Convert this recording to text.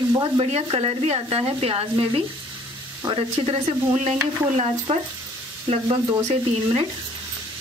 बहुत बढ़िया कलर भी आता है प्याज में भी। और अच्छी तरह से भून लेंगे फुल आंच पर लगभग 2 से 3 मिनट।